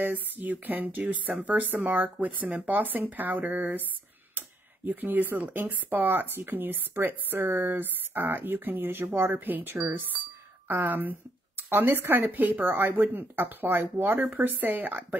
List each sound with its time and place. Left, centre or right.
0.0 s speech: right
4.4 s a sound: right
5.4 s speech: right